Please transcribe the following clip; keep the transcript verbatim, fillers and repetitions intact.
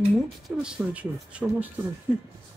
Muito interessante, ó. Deixa eu mostrar aqui.